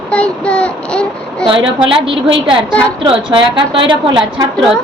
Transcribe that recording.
তৈরফলা দীর্ঘইকার ছাত্র, ছয়াকার তৈরফলা ছাত্র।